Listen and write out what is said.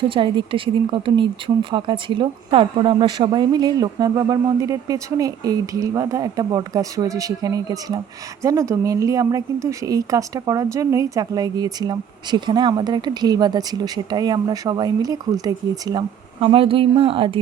চারিদিকটা সেদিন কত নিঝুম ফাঁকা ছিল। তারপর আমরা সবাই মিলে লোকনাথ বাবার মন্দিরের পেছনে এই ঢিল বাঁধা একটা বটগাছ রয়েছে, সেখানেই গেছিলাম। জানো তো, মেনলি আমরা কিন্তু এই কাজটা করার জন্যই চাকলায় গিয়েছিলাম। সেখানে আমাদের একটা ঢিল বাঁধা ছিল, সেটাই আমরা সবাই মিলে খুলতে গিয়েছিলাম। আমার দুই মা আর।